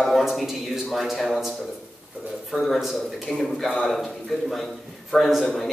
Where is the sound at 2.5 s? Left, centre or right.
Centre.